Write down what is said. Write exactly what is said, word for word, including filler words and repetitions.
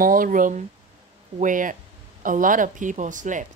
Small room where a lot of people slept.